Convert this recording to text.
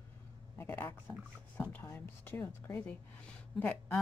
I get accents sometimes too. It's crazy. Okay.